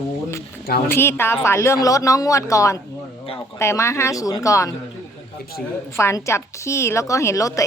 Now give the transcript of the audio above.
ที่ตาฝันเรื่องรถน้องงวดก่อน แต่มา50ก่อน ฝันจับขี้แล้วก็เห็นรถตัว